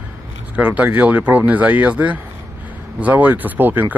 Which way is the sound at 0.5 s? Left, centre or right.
Centre.